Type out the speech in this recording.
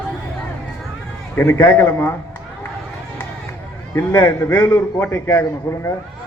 என்ன கேட்கலாமா? இல்ல, இந்த வேலூர் கோட்டை கேட்கணும் சொல்லுங்க.